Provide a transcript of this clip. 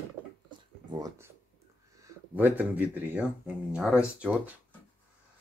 Вот. В этом ведре у меня растет.